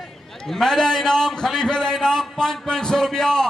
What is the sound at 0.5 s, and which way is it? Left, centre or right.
A man's voice, centre.